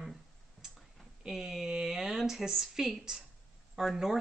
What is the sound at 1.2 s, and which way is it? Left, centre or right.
A woman's voice, centre.